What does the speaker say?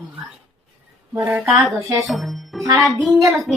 বড় কাজও শেষ হয় না। সারা দিন যেন।